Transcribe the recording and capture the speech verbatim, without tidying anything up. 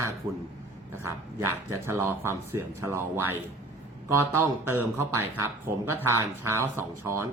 คุณนะครับ อยากจะชะลอความเสื่อมชะลอวัย ก็ต้องเติมเข้าไปครับ ผมก็ทานเช้า สอง ช้อน